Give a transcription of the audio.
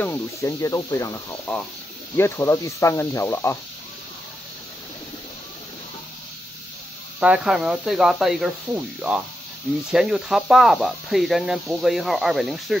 硬度衔接都非常的好啊，也拖到第三根条了啊。大家看着没有？这嘎带一根副羽啊，以前就他爸爸配真真博格1号204。